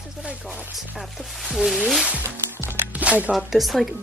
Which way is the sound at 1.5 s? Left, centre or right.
Centre.